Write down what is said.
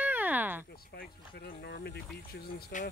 Like those spikes were put on Normandy beaches and stuff.